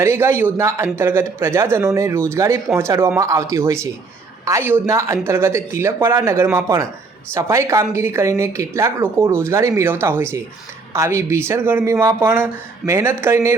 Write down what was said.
નરેગા યોજના અંતર્ગત પ્રજાજનોને રોજગારી પહોંચાડવામાં આવતી હોય છે. આ યોજના અંતર્ગત તિલકવાડા નગરમાં પણ સફાઈ કામગીરી કરીને કેટલાક લોકો રોજગારી મેળવતા હોય છે. આવી ભીષણ ગરમીમાં પણ મહેનત કરીને.